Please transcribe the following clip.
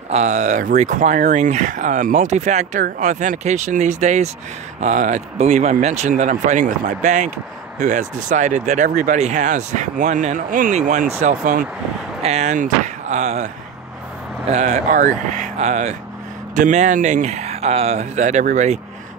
requiring multi-factor authentication these days. I believe I mentioned that I'm fighting with my bank, who has decided that everybody has one and only one cell phone, and are demanding that everybody